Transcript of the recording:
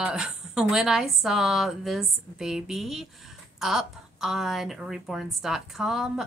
When I saw this baby up on reborns.com,